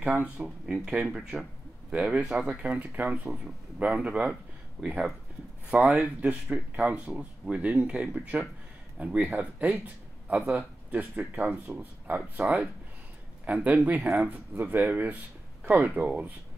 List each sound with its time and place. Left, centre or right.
0.0 s speech: centre
0.7 s speech: centre; by 3.2 s right
3.3 s speech: centre